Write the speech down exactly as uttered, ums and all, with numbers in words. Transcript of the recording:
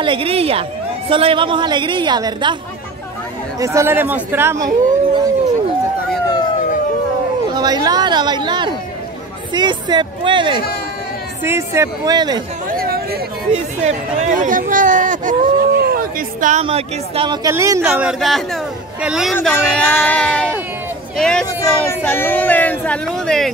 Alegría, solo llevamos alegría, ¿verdad? Eso le demostramos. Uh, uh, a bailar, a bailar. Sí se puede, sí se puede, sí se puede. Uh, aquí estamos, aquí estamos. Qué lindo, ¿verdad? Qué lindo, ¿verdad? Eso, saluden, saluden.